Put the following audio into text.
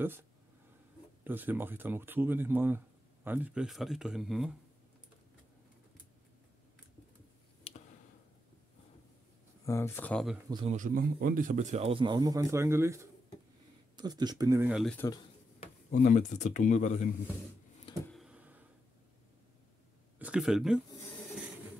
Das hier mache ich dann noch zu, wenn ich mal... Eigentlich wäre ich fertig da hinten, ne? Das Kabel muss ich nochmal schön machen. Und ich habe jetzt hier außen auch noch eins reingelegt, dass die Spinne weniger Licht hat. Und damit es nicht so dunkel war da hinten. Es gefällt mir.